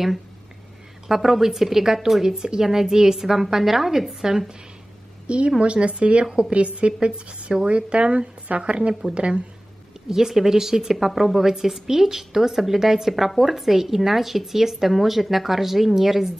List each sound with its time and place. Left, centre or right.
1.0 s a woman's voice: centre
5.2 s a woman's voice: right
10.0 s a woman's voice: centre